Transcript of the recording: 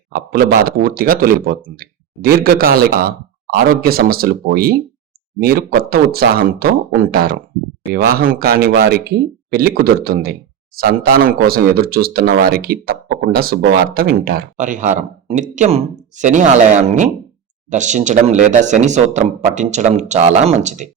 అప్పుల బాధ పూర్తిగా తొలగిపోతుంది. దీర్ఘకాలిక ఆరోగ్య సమస్యలు పోయి మీరు కొత్త ఉత్సాహంతో ఉంటారు. వివాహం కాని వారికి పెళ్లి కుదురుతుంది. సంతానం కోసం ఎదురు చూస్తున్న వారికి తప్పకుండా శుభవార్త వింటారు. పరిహారం: నిత్యం శని ఆలయాన్ని దర్శించడం లేదా శని స్తోత్రం పఠించడం చాలా మంచిది.